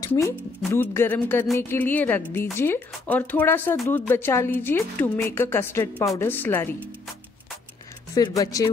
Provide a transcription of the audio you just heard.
में दूध गर्म करने के लिए रख दीजिए और थोड़ा सा दूध बचा लीजिए to make a custard powder slurry. फिर बचे